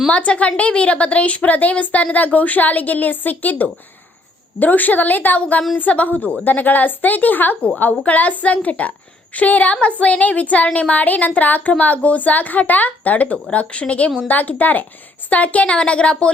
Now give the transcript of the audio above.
ಮಚಖಂಡಿ ವೀರಭದ್ರೇಶ್ವರ ದೇವಸ್ಥಾನದ ಗೋಶಾಲೆಯಲ್ಲಿ ಸಿಕ್ಕಿದ್ದು ದೃಶ್ಯದಲ್ಲಿ ತಾವು ಗಮನಿಸಬಹುದು ದನಗಳ ಸ್ಥಿತಿ ಹಾಗೂ ಅವುಗಳ ಸಂಕಟ. ಶ್ರೀರಾಮ ಸೇನೆ ವಿಚಾರಣೆ ಮಾಡಿ ನಂತರ ಅಕ್ರಮ ಗೋಸಾಗಾಟ ತಡೆದು ರಕ್ಷಣೆಗೆ ಮುಂದಾಗಿದ್ದಾರೆ. ಸ್ಥಳಕ್ಕೆ ನವನಗರ.